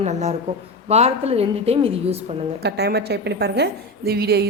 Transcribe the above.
நல்லாயிருக்கும். வாரத்தில் 2 டைம் இது யூஸ் பண்ணுங்கள். கட்டாயமாக ட்ரை பண்ணி பாருங்கள். இந்த வீடியோ.